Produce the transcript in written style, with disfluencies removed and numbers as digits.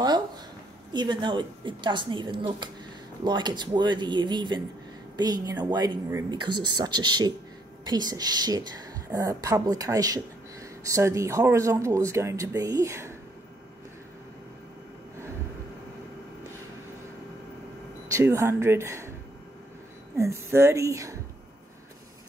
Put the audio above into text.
Even though it doesn't even look like it's worthy of even being in a waiting room because it's such a shit piece of shit publication. So the horizontal is going to be 230.